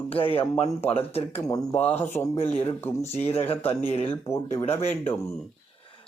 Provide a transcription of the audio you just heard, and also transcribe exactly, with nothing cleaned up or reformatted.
துர்க்கை அம்மன் படத்திற்கு முன்பாக சொம்பில் இருக்கும் சீரக தண்ணீரில் போட்டுவிட வேண்டும்.